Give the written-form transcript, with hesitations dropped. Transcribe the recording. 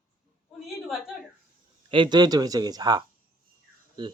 এই তো, এই তো ভেসে গেছে। হ্যাঁ।